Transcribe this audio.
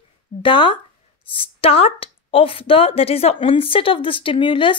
The start of the, that is the onset of the stimulus.